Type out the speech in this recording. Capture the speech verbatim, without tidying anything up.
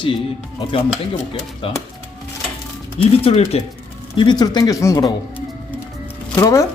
어떻게 한번 당겨 볼게요. 자, 이 비트로 이렇게 이 비트로 당겨 주는 거라고. 그러면.